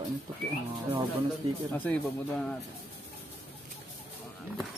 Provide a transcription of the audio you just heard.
Ano puti? Ano ba ng sticker? Sige, pabutuan natin.